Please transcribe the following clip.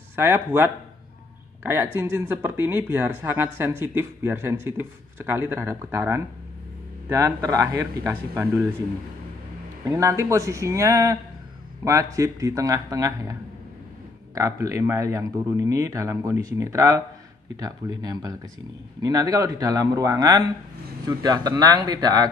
Saya buat kayak cincin seperti ini biar sangat sensitif, biar sensitif sekali terhadap getaran. Dan terakhir dikasih bandul sini. Ini nanti posisinya wajib di tengah-tengah ya. Kabel email yang turun ini dalam kondisi netral, tidak boleh nempel ke sini. Ini nanti kalau di dalam ruangan sudah tenang, tidak.